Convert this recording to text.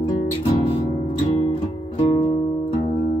(no speech)